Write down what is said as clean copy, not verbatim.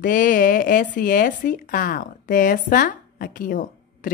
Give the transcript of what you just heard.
D-E-S-S-A, ó. Dessa, aqui, ó.